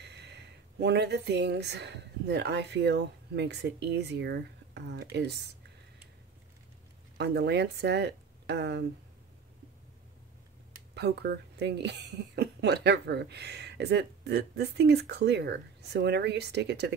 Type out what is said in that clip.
One of the things that I feel makes it easier is on the Lancet poker thingy, whatever, is that this thing is clear. So whenever you stick it to the